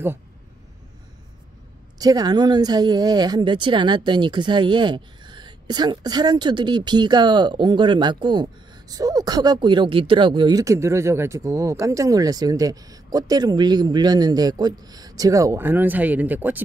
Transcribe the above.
이거 제가 안 오는 사이에 한 며칠 안 왔더니 그 사이에 사랑초들이 비가 온 거를 맞고 쑥 커갖고 이렇게 있더라고요. 이렇게 늘어져 가지고 깜짝 놀랐어요. 근데 꽃대를 물리긴 물렸는데 꽃 제가 안 온 사이에 이런데 꽃이.